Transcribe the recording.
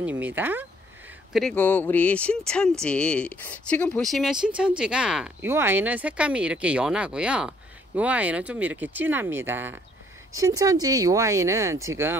입니다. 그리고 우리 신천지, 지금 보시면 신천지가 요 아이는 색감이 이렇게 연하고요. 요 아이는 좀 이렇게 진합니다. 신천지 요 아이는 지금